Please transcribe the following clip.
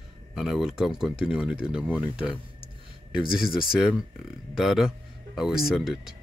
And I will come continue on it in the morning time. If this is the same data, I will send it.